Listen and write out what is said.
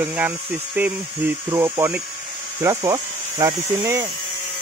Dengan sistem hidroponik. Jelas bos? Nah, di sini.